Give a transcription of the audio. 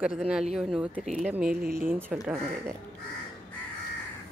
இருக்கிறதுனாலையோ என்னவோ தெரியல, மே லில்லின்னு சொல்கிறாங்க இதை.